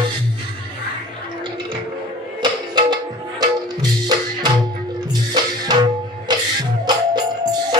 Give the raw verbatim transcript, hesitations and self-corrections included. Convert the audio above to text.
(no speech)